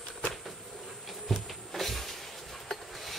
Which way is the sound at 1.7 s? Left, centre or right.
Centre.